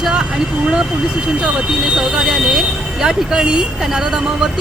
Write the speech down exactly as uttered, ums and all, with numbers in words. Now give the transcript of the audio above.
आणि पूर्ण पोलीस स्टेशनच्या वतीने सहकार्याने या ठिकाणी त्या नराधमावरती.